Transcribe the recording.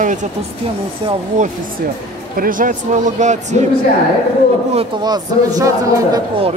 Эту стену у себя в офисе, прижать свой логотип, и будет у вас замечательный декор.